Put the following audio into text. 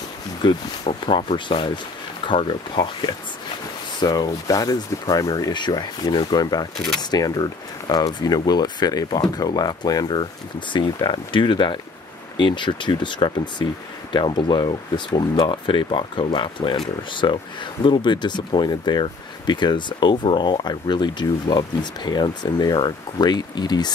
good or proper size cargo pockets. So that is the primary issue. You know, going back to the standard of, you know, will it fit a Bahco Laplander? You can see that due to that inch or two discrepancy down below, this will not fit a Bahco Laplander. So a little bit disappointed there, because overall I really do love these pants and they are a great EDC.